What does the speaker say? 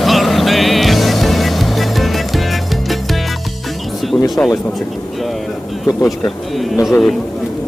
Орди. Всі помішались на цих куточках ножових.